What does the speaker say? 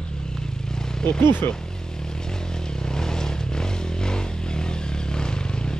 O Kufel.